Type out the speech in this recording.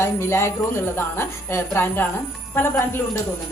Milagro എന്നുള്ളതാണ് ബ്രാൻഡാണ്. പല ബ്രാൻഡിലും ഉണ്ട് തോന്നുന്നുണ്ട്.